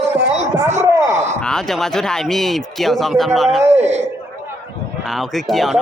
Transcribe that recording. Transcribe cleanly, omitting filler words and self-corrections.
สองสามรอบ เอา จังหวะสุดท้ายมีเกี่ยวสองสามรอบครับ เอา คือเกี่ยวเนาะ